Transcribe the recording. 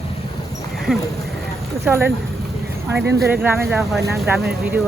তো চলেন, অনেকদিন ধরে গ্রামে যাওয়া হয় না, গ্রামের ভিডিও।